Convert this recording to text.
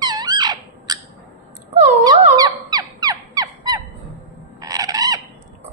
(no speech)